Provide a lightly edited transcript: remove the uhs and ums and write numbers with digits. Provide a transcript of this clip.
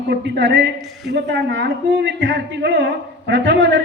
ಕೊಟ್ಟಿದ್ದಾರೆ. ಇವತ್ತು ಆ ನಾಲ್ಕು ವಿದ್ಯಾರ್ಥಿಗಳು ಪ್ರಥಮ.